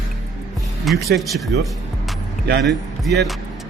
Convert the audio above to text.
yüksek çıkıyor. Yani diğer